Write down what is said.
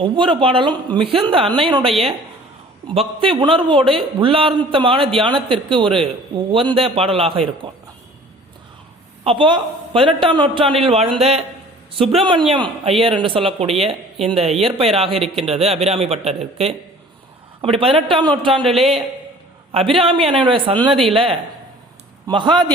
ஒவ்வொரு பாடலும் மிகுந்த அன்னையினுடைய பக்தி உணர்வோடு உள்ளார்ந்தமான தியானத்திற்கு ஒரு உகந்த பாடலாக இருக்கும். அப்போது 18ஆம் நூற்றாண்டில் வாழ்ந்த சுப்பிரமணியம் ஐயர் என்று சொல்லக்கூடிய இந்த இயற்பெயராக இருக்கின்றது அபிராமி பட்டருக்கு. அப்படி 18ஆம் நூற்றாண்டிலே அபிராமி அன்னையுடைய சன்னதியில் மகா